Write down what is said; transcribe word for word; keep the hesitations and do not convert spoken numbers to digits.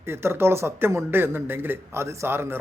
ഇത്രത്തോളം സത്യമുണ്ട് എന്നുണ്ടെങ്കിൽ അത് സാറ്.